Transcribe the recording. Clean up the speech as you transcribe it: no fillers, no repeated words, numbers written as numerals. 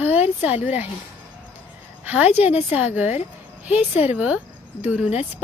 चालू राहील. हा जनसागर हे सर्व दुरूनच.